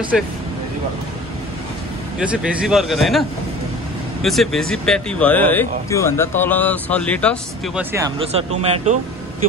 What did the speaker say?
यो चाहिँ भेजी बर्गर होइन, यो चाहिँ भेजी प्याटी भयो है। त्योभन्दा तल छ लेटस, त्यो पछि हाम्रो छ टोमेटो, त्यो।